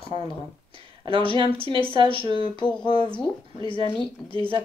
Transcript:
Prendre. Alors j'ai un petit message pour vous, les amis des